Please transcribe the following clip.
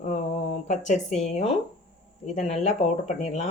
பச்சரிசியையும் இதை நல்லா பவுட்ரு பண்ணிடலாம்.